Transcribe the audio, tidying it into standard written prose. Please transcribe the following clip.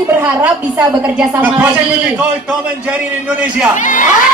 Berharap bisa bekerja sama The project will be lagi. Called Tom and Jerry in Indonesia.